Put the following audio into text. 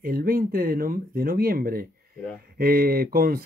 El 20 de noviembre. Con